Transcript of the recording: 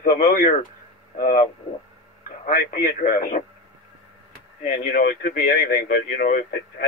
Familiar IP address. And, you know, it could be anything, but, you know, if it,